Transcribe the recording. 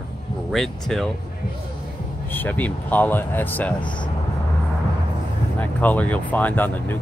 Red Tilt Chevy Impala SS. And that color you'll find on the new